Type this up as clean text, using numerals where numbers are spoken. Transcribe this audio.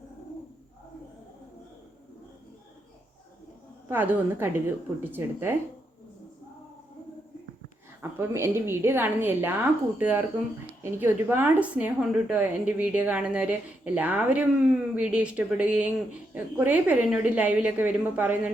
അപ്പോൾ അതും ഒന്ന് കടുക് പൊട്ടിച്ചെടുത്തേ. അപ്പം എന്റെ വീഡിയോ കാണുന്ന എല്ലാ കൂട്ടുകാർക്കും എനിക്ക് ഒരുപാട് സ്നേഹമുണ്ട് കേട്ടോ. എന്റെ വീഡിയോ കാണുന്നവർ എല്ലാവരും വീഡിയോ ഇഷ്ടപ്പെടുകയും കുറേ പേര് എന്നോട് ലൈവിലൊക്കെ വരുമ്പോൾ പറയുന്നുണ്ട്.